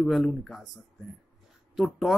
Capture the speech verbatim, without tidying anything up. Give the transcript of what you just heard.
Value निकाल सकते हैं। तो टॉर्क।